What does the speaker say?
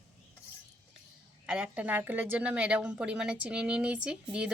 আর একটা নারকেলের জন্য আমি এরকম পরিমাণে চিনি নিয়ে নিয়েছি, দিয়ে।